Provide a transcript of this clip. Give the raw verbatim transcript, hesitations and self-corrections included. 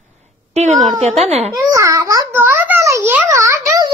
TV ನೋಡ್ತೀಯ ತಾನೆ? ಇಲ್ಲ, ನಾನು ನೋಡೋದಲ್ಲ, ಏನು.